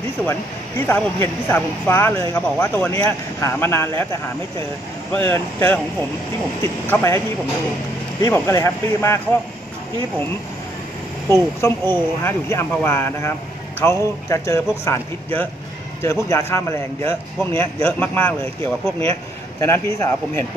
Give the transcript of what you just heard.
ที่สวนพี่สาวผมเห็นพี่สาวผมฟ้าเลยเขาบอกว่าตัวเนี้ยหามานานแล้วแต่หาไม่เจอบังเอิญเจอของผมที่ผมติดเข้าไปให้พี่ผมดูพี่ผมก็เลย happy มากเขาพี่ผม ปลูกส้มโอฮะอยู่ที่อัมพวานะครับเขาจะเจอพวกสารพิษเยอะเจอพวกยาฆ่าแมลงเยอะพวกนี้เยอะมากๆเลยเกี่ยวกับพวกนี้ฉะนั้นพี่สาวผมเห็น